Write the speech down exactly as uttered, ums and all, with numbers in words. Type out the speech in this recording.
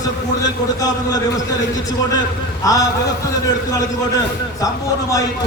കൂടുതൽ കൊടുക്കാമെന്നുള്ള വ്യവസ്ഥ ലംഘിച്ചുകൊണ്ട്, ആ വ്യവസ്ഥ തന്നെ എടുത്തു കളഞ്ഞുകൊണ്ട് സമ്പൂർണ്ണമായി.